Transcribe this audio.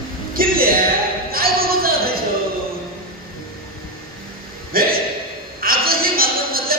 किल्ले काय बघूचा थंयसर? आजही मालवणमधल्या.